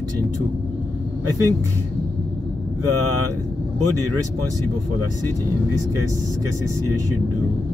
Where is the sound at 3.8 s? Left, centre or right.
Right.